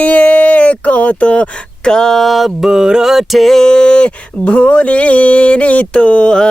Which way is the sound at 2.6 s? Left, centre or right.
Centre.